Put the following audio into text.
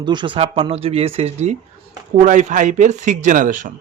256 GB SSD, core i5-এর 6 generation.